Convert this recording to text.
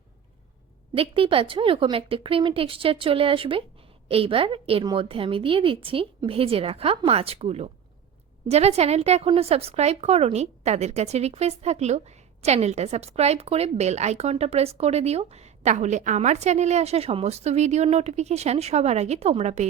দেখতেই পাচ্ছ এরকম একটা ক্রিমি টেক্সচার চলে আসবে। এইবার এর মধ্যে আমি দিয়ে দিচ্ছি ভেজে রাখা মাছগুলো। যারা চ্যানেলটা এখনও সাবস্ক্রাইব করনি তাদের কাছে রিকোয়েস্ট থাকলো, চ্যানেলটা সাবস্ক্রাইব করে বেল আইকনটা প্রেস করে দিও, তাহলে আমার চ্যানেলে আসা সমস্ত ভিডিও নোটিফিকেশান সবার আগে তোমরা পেয়ে।